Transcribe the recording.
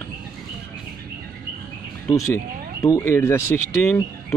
2 से 2 8 जा 16, 2।